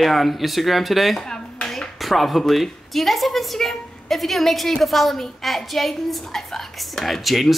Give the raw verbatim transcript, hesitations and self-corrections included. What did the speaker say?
On Instagram today? Probably. Probably. Do you guys have Instagram? If you do, make sure you go follow me at Jaden Slyfox. At Jaden.